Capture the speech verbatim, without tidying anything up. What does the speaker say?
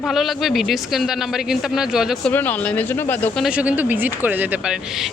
ভালো লাগবে video screen তার নাম্বারে কিন্তু আপনারা যোগাযোগ করবেন অনলাইনের জন্য, বা দোকানে এসেও কিন্তু ভিজিট করে যেতে পারেন।